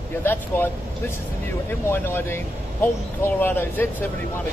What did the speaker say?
Yeah, that's right. This is the new MY19 Holden Colorado Z71.